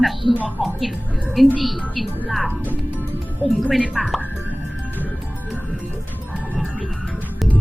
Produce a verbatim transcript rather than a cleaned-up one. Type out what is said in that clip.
แบบนัวของกลิ่นลิ้นจี่กลิ่นกุหลาบ อุ่มเข้าไปในปาก